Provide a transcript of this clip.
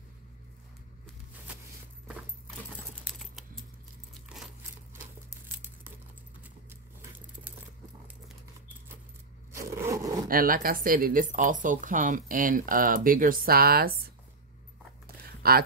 And like I said, this also come in a bigger size. I